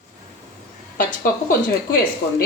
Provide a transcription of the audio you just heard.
పచ్చిపప్పు కొంచెం ఎక్కువ వేసుకోండి.